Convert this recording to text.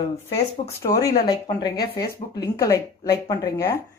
Facebook ஸ்டோரியில் like பண்ணுறீங்க, Facebook லிங்கை லைக் பண்ணுறீங்க.